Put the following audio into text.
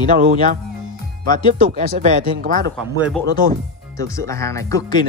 Nào nhá. Và tiếp tục em sẽ về thêm các bác được khoảng 10 bộ nữa thôi. Thực sự là hàng này cực kỳ là.